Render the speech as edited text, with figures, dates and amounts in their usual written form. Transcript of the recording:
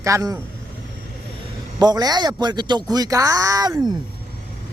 กัน บอกแล้วอย่าเปิดกระจกคุยกัน